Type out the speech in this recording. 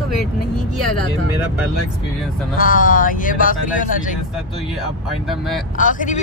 Wait नहीं किया जाता। ये मेरा पहला एक्सपीरियंस था ना। हाँ, ये आखिरी होना चाहिए था, तो ये अब आइंदा मैं आखिरी भी।